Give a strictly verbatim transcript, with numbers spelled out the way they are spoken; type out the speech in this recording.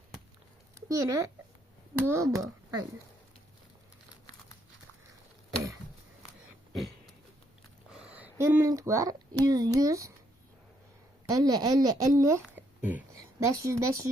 Yine bu bu. Aynı. yirmilik var. yüz yüz elli elli elli beş yüz beş yüz.